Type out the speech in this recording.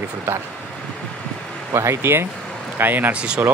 Disfrutar. Pues ahí tienen, calle Narciso.